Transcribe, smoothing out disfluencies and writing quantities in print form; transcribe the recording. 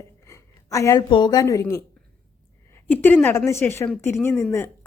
അയാൾ പോകാനൊരുങ്ങി. ഇത്തിരി നടന്ന ശേഷം തിരിഞ്ഞു നിന്ന്.